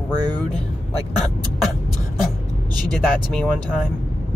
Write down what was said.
Rude. Like, she did that to me one time.